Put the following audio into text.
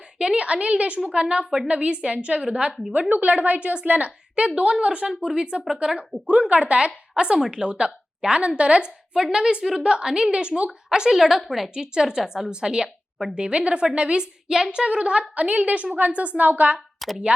यांनी अनिल देशमुखांना फडणवीस यांच्या विरोधात निवडणूक लढवायची असल्यानं ते 2 वर्षांपूर्वीचं प्रकरण उकरून काढतायत असं म्हटलं होतं. त्यानंतरच फडणवीस विरुद्ध अनिल देशमुख अशी लढत होण्याची चर्चा चालू झाली आहे. पण देवेंद्र फडणवीस यांच्या विरोधात अनिल देशमुखांचंच नाव का? तर या